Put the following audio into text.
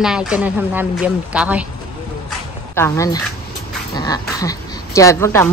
Nay cho nên hôm nay mình vô mình coi. Còn nên trời bắt đầu.